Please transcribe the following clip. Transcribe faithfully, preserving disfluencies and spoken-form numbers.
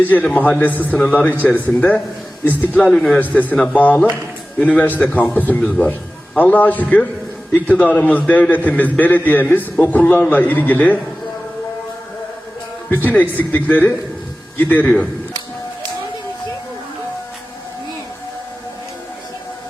Eceli Mahallesi sınırları içerisinde İstiklal Üniversitesi'ne bağlı üniversite kampüsümüz var. Allah'a şükür iktidarımız, devletimiz, belediyemiz okullarla ilgili bütün eksiklikleri gideriyor.